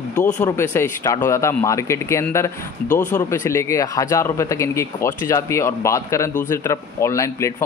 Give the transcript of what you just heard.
200 रुपये से स्टार्ट हो जाता है मार्केट के अंदर, 200 रुपये से लेके 1000 रुपये तक इनकी कॉस्ट जाती है। और बात करें दूसरी तरफ ऑनलाइन प्लेटफॉर्म।